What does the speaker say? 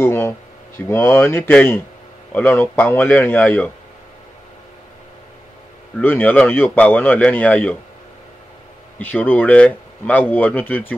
Wọn, ṣùgbọ́n níkẹyìn Ọlọ́run pa wọ́n lẹ́rìn ayọ̀. Lónìí Ọlọ́run yóò pa àwọn náà lẹ́rìn ayọ̀. Ìṣòro rẹ, má wo ọdún tó ti.